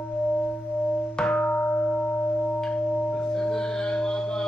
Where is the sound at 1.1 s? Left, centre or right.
Left.